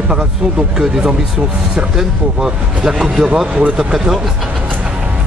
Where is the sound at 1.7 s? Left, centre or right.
Centre.